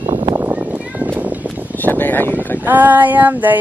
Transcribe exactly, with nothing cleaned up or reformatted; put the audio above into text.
Sabi, how you look like that. I am the